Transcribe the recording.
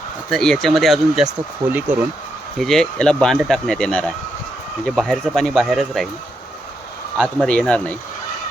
आता याच्यामध्ये अजून जास्त खोली करून हे जे याला बांध टाकण्यात येणार आहे, म्हणजे बाहेरचं पाणी बाहेरच राहील, आतमध्ये येणार नाही.